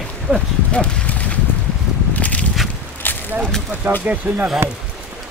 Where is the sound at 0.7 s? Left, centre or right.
Centre.